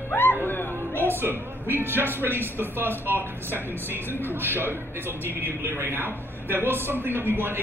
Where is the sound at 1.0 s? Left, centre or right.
Right.